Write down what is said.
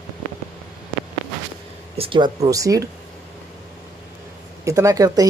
इसके बाद प्रोसीड। इतना करते ही।